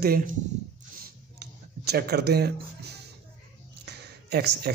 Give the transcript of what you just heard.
Check करते हैं। X.